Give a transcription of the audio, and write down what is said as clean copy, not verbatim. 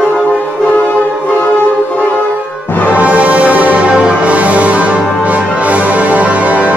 (no speech)